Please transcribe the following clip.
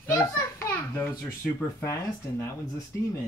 Super fast. Those are super fast, and that one's a steam engine.